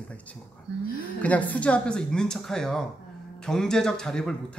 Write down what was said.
이 친구가. 그냥 수지 앞에서 있는 척하여 경제적 자립을 못할.